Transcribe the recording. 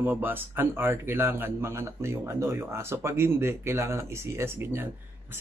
Lumabas, an hour, kailangan manganak na yung ano, yung aso. Pag hindi, kailangan ng ECS, ganyan.